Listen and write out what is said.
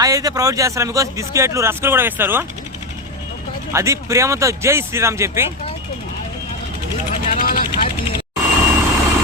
అయితే ప్రొవైడ్ చేస్తారు మీకోసం, బిస్కెట్లు రస్కులు కూడా ఇస్తారు. అది ప్రేమతో జై శ్రీరామ్ చెప్పి.